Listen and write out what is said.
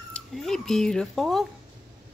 Hey, beautiful.